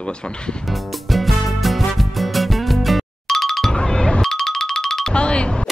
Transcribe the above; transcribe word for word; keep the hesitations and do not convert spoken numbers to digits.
Sowas von. Hi.